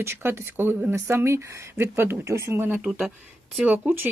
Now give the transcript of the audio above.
Дочекатись, коли вони самі відпадуть. Ось у мене тут ціла куча.